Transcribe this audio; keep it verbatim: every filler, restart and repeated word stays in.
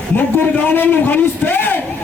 ముగ్గురు దానోళ్ళు కలిస్తే.